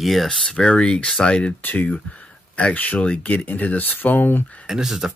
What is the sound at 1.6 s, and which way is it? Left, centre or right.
Speech, left.